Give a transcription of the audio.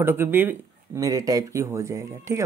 Photo की भी मेरे टाइप की हो जाएगा, ठीक है।